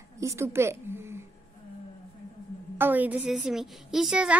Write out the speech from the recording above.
You stupid. Oh wait, this is me. He says.